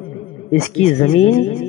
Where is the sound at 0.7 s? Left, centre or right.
Left.